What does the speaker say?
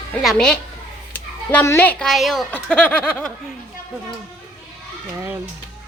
Lami. Lami kayo. Yan.